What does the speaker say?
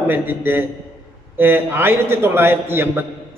ഗവൺമെന്റിന്റെ 1980.